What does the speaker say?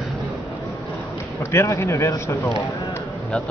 Во-первых, я не уверен, что это он. Я.